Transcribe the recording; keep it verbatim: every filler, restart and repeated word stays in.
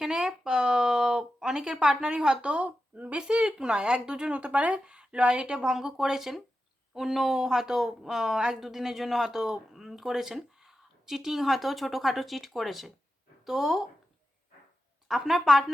এখানে অনেকের পার্টনারই হয়তো, বেশি নয়, এক দুজন হতে পারে, লয়ালিটি ভঙ্গ করেছেন, অন্য হয়তো এক দুদিনের জন্য হয়তো করেছেন, চিটিং হয়তো ছোটোখাটো চিট করেছে। তো আপনার পার্টনার।